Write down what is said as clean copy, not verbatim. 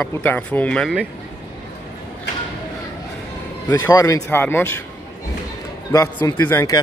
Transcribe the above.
Nap után fogunk menni. Ez egy 33-as Datsun 12.